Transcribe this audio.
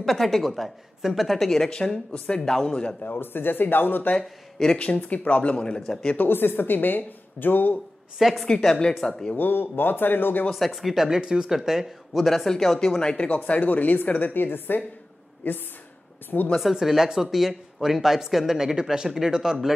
Sympathetic होता है, sympathetic erection उससे डाउन हो जाता है और उससे जैसे ही डाउन होता है इरेक्शंस की प्रॉब्लम होने लग जाती है। तो उस स्थिति में जो सेक्स की टैबलेट्स आती है, वो बहुत सारे लोग हैं वो सेक्स की टैबलेट्स यूज करते हैं। वो दरअसल क्या होती है, वो नाइट्रिक ऑक्साइड को रिलीज कर देती है, जिससे इस smooth muscles relax होती है और इन पाइप्स के अंदर negative pressure create होता है और ब्लड।